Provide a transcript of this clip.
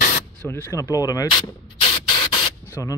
So I'm just going to blow them out so none